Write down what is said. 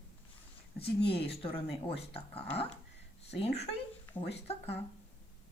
З однієї сторони ось така, з іншої ось така.